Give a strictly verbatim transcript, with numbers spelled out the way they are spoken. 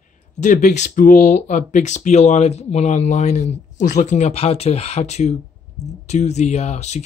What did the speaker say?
I did a big spool, a big spiel on it, went online and was looking up how to how to do the uh,